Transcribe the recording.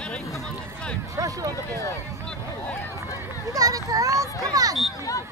Pressure on the ball. You got it, girls. Come on.